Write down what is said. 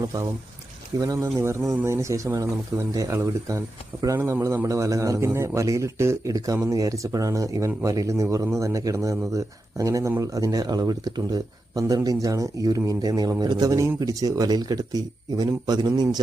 പാവം. ഇവനൊന്ന് നിവർന്നു നിന്നതിന് ശേഷം വേണം നമുക്ക് ഇവന്റെ അളവെടുക്കാൻ. അപ്പോഴാണ് നമ്മൾ നമ്മുടെ വല കാണുന്നത്. പിന്നെ വലയിലിട്ട് എടുക്കാമെന്ന് വിചാരിച്ചപ്പോഴാണ് ഇവൻ വലയിൽ നിവർന്ന് തന്നെ കിടന്നു തന്നത്. അങ്ങനെ നമ്മൾ അതിന്റെ അളവെടുത്തിട്ടുണ്ട്. 12 ഇഞ്ചാണ് ഈ ഒരു മീനിന്റെ നീളം വരുന്നത്. അടുത്തവനെയും പിടിച്ച് വലയിൽ കിടത്തി. ഇവനും 11 ഇഞ്ച്.